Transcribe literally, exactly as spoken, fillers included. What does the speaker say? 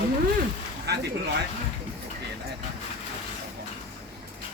ห้าสิบหรือร้อยโอเคได้ครับ